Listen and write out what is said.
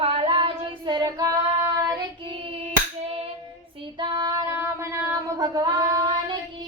बालाजी सरकार की जय. सीताराम नाम भगवान की.